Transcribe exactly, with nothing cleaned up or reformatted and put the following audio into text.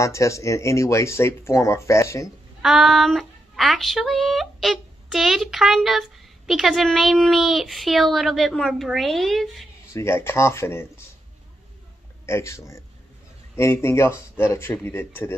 Contest in any way, shape, form, or fashion? Um, actually, it did kind of, because it made me feel a little bit more brave. So you had confidence. Excellent. Anything else that attributed to this?